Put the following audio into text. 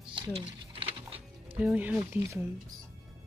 So they only have these ones.